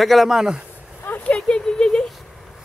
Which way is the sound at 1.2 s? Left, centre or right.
Centre.